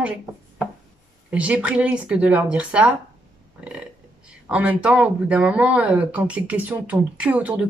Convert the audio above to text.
J'ai pris le risque de leur dire ça. En même temps, au bout d'un moment, quand les questions tournent que autour de